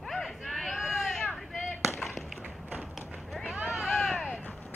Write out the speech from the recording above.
Good. Nice. Very good.